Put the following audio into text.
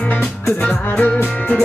그래 나를.